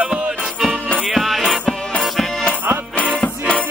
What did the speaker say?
Дівочку, я й Боже, аби.